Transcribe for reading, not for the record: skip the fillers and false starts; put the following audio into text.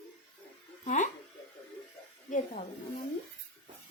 হ্যাঁ, যেতে হবে না মাম্মি।